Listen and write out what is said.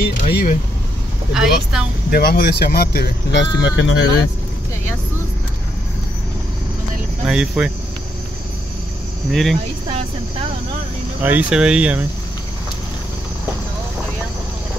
Ahí ve. Ahí está un... Debajo de ese amate, ve. Lástima que no se ve. Sí, ahí asusta. Ahí fue. Miren. Ahí estaba sentado, ¿no? Ahí se veía, ve. No, que había.